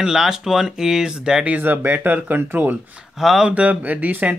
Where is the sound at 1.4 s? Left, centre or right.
Right.